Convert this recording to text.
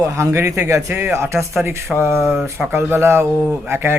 হাঙ্গেরিতে গেছে 28 তারিখ সকালবেলা ও একা।